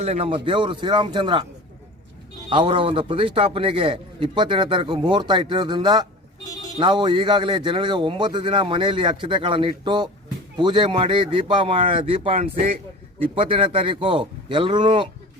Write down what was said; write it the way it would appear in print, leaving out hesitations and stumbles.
ನಮ್ಮ ದೇವರು ಶ್ರೀರಾಮಚಂದ್ರ ಅವರ ಒಂದು ಪ್ರತಿಷ್ಠಾಪನೆಗೆ 28ನೇ ತಾರೀಕು ಮುಹೂರ್ತ ಇಟ್ಟಿರೋದ್ರಿಂದ ನಾವು ಈಗಾಗಲೇ ಜನರಿಗೆ 9 ದಿನ ಮನೆಯಲ್ಲಿ ಅಕ್ಷತೆ ಕಾಳನ್ನು ಇಟ್ಟು ಪೂಜೆ ಮಾಡಿ ದೀಪ ಅಂಟಿಸಿ 28ನೇ ತಾರೀಕು ಎಲ್ಲರೂ.